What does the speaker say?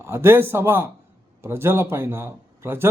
అదే సభ ప్రజలపైన, ప్రజల.